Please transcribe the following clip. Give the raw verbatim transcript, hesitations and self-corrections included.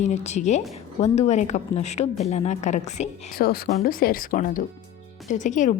ನುಚ್ಚಿಗೆ ಒಂದೂವರೆ ಕಪ್ನಷ್ಟು ಬೆಲ್ಲನ ಕರಗಿಸಿ ಸೋಸ್ಕೊಂಡು ಸೇರಿಸ್ಕೊಳೋದು. ಜೊತೆಗೆ.